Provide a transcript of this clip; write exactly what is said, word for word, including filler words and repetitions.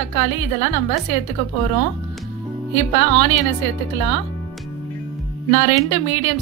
தக்காளி இதெல்லாம் நம்ம சேர்த்துக்க போகிறோம். இப்போ ஆனியனை சேர்த்துக்கலாம். நான் ரெண்டு மீடியம்.